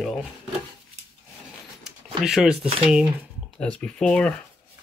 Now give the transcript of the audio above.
Pretty sure it's the same as before.